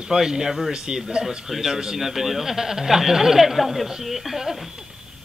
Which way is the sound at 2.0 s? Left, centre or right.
Centre.